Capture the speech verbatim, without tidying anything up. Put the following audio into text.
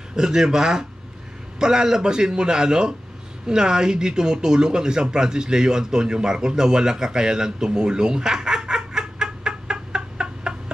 'Di ba? Palalabasin mo na ano? Na hindi tumutulong ang isang Francis Leo Antonio Marcos na walang kakayanan tumulong.